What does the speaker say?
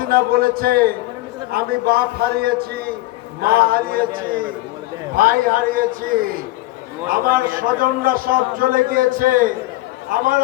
বলেছে, আমি বাপ হারিয়েছি, মা হারিয়েছি, ভাই হারিয়েছি, আমার স্বজনরা সব চলে গিয়েছে, আমার।